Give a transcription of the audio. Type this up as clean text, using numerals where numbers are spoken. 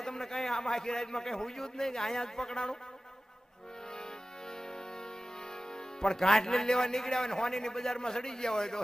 તમને કઈ આમ આખી રાતમાં કઈ હુજ્યું જ નહીં કે અહીંયા જ પકડાણું. પણ ઘાટ લઈને લેવા નીકળ્યા હોય ને હોનીની બજારમાં સડી ગયા હોય તો.